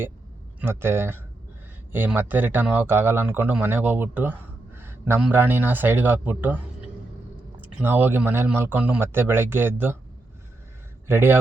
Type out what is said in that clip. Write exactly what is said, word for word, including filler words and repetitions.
ಮತ್ತು ಈ ಮತ್ತೆ ರಿಟರ್ನ್ ಹೋಗೋಕ್ಕಾಗಲ್ಲ ಅಂದ್ಕೊಂಡು ಮನೆಗೆ ಹೋಗ್ಬಿಟ್ಟು ನಮ್ಮ ರಾಣಿನ ಸೈಡ್ಗೆ ಹಾಕ್ಬಿಟ್ಟು ನಾವು ಹೋಗಿ ಮನೇಲಿ ಮಲ್ಕೊಂಡು ಮತ್ತೆ ಬೆಳಗ್ಗೆ ಎದ್ದು ರೆಡಿ.